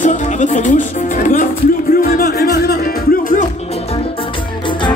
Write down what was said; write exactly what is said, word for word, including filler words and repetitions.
À votre gauche, on va plus haut, plus haut, les mains, les mains, les mains, plus haut, plus haut.